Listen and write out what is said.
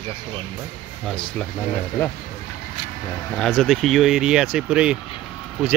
जसो भन्नुभयो। हस् ल, धन्यवाद। ल, आजदेखि यो एरिया चाहिँ पुरै।